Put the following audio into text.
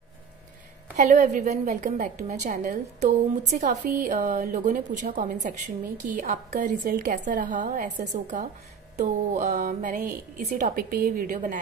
Hello everyone, welcome back to my channel. तो मुझसे काफ़ी लोगों ने पूछा कमेंट सेक्शन में कि आपका रिज़ल्ट कैसा रहा एसएसओ का। तो मैंने इसी टॉपिक पे ये वीडियो बनाया।